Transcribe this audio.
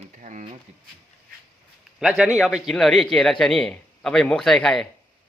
ทางมันสิ ราชนีเอาไปกินแล้วดิเจราชนีเอาไปหมกใส่ไข่